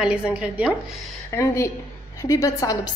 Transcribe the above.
Les ingrédients: عندي حبيبه تاع البصل.